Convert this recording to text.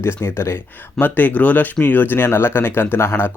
ಸ್ನೇಹಿತರೆ. ಮತ್ತು ಗೃಹಲಕ್ಷ್ಮಿ ಯೋಜನೆಯ ನಾಲ್ಕನೇ ಕಂತಿನ ಹಣ.